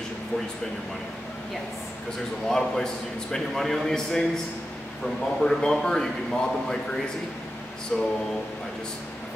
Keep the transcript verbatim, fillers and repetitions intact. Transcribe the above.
Before you spend your money on that. Yes. Because there's a lot of places you can spend your money on these things, from bumper to bumper, you can mod them like crazy. So I just, I